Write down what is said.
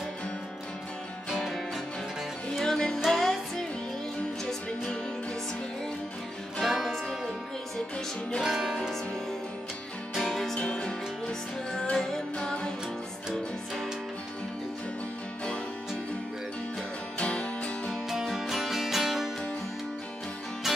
He only lets her in just beneath his skin. Mama's going crazy 'cause she knows where he's been. Baby's gonna miss the way Mama used to say. Intro. 1, 2, ready, go.